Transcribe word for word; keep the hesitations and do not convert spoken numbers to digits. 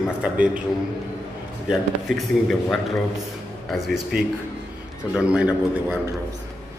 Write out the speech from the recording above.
Master bedroom. They are fixing the wardrobes as we speak, so don't mind about the wardrobes.